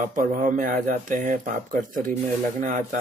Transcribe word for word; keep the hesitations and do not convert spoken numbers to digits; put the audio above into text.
प्रभाव में आ जाते हैं, पाप कर्तरी में लग्न आता।